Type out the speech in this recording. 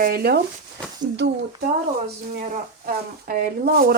L. Дута, розмір ML. Лаура.